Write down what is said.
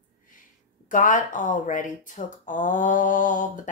God already took all the